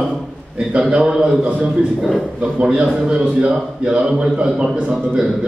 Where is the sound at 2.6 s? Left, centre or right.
Centre.